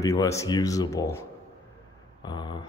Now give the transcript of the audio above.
Be less usable.